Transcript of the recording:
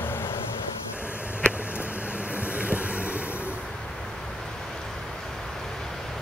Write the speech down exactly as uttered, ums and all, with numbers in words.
(no speech)